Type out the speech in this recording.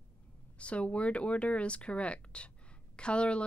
So word order is correct. Color.